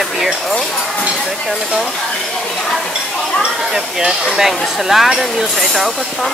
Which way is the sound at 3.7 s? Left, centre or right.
Centre.